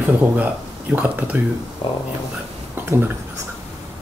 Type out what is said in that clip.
の方が良かったというようなことになるんですか。